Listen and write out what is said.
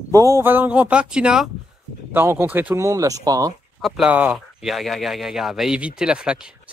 Bon, on va dans le grand parc, Tina. T'as rencontré tout le monde là, je crois. Hein. Hop là. Regarde, regarde, regarde, regarde. Va éviter la flaque.